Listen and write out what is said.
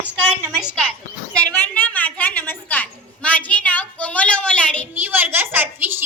नमस्कार, नमस्कार सर्वांना माझा नमस्कार. माझे नाव कोमल अमोल आडे. मी वर्ग सातवी.